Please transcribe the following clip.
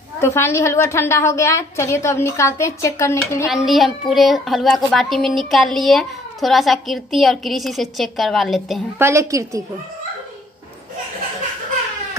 तो फाइनली हलवा ठंडा हो गया है। चलिए तो अब निकालते हैं चेक करने के लिए। फाइनली हम पूरे हलवा को बाटी में निकाल लिए। थोड़ा सा कीर्ति और कृषि से चेक करवा लेते हैं। पहले कीर्ति को।